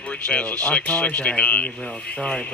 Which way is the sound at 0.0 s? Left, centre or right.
Left.